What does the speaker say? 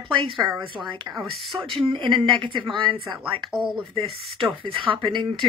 Place where I was like, I was such in a negative mindset, like all of this stuff is happening to